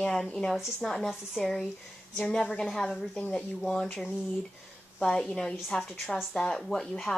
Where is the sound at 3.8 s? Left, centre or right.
Left.